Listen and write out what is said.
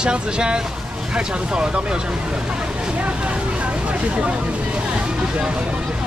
箱子现在太抢手了，都没有箱子了。谢谢。谢谢。